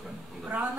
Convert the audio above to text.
Да.